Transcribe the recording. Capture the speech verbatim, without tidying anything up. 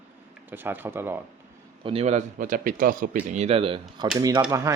จะชาร์จเข้าตลอด ตัวนี้เวลาเราจะปิดก็คือปิดอย่างนี้ได้เลย เขาจะมีน็อตมาให้